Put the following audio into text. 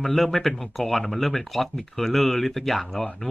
มันเริ่มไม่เป็นมังกรอะมันเริ่มเป็น cosmic horror หรือสักอย่างแล้วอ่ะ